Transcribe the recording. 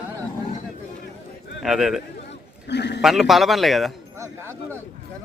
అదే అదే పండ్లు పాల పండ్లే కదా.